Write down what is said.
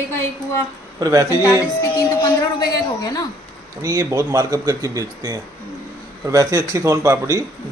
का एक हुआ, पर वैसे ये 45 के 3 तो 15 रुपए का एक हो गया ना। नहीं, ये बहुत मार्कअप करके बेचते हैं, पर वैसे अच्छी सोन पापड़ी।